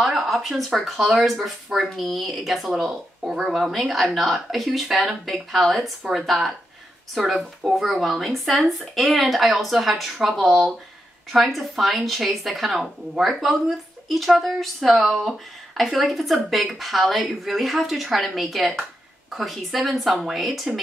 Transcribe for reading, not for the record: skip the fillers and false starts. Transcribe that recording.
A lot of options for colors, but for me, it gets a little overwhelming. I'm not a huge fan of big palettes for that sort of overwhelming sense. And I also had trouble trying to find shades that kind of work well with each other. So I feel like if it's a big palette, you really have to try to make it cohesive in some way to